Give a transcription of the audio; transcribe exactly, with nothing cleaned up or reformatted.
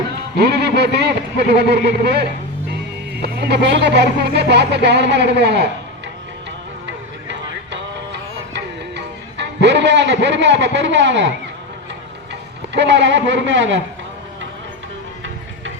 இறுதி போட்டி நடைபெற்றுக் கொண்டிருக்கின்றது. ரெண்டு பேருக்கு பரிசு இருக்கு, பார்த்து கவனமா நடந்துவாங்க. பொறுமையா வாங்க, பொறுமையா, பொறுமையா வாங்க, பொறுமையா வாங்க, பொறுமையா வாங்க.